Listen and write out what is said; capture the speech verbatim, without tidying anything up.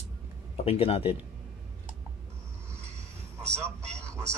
Pakinggan natin. What's up, man? What's